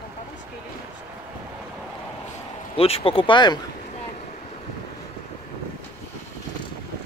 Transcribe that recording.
Лучше покупаем? Да.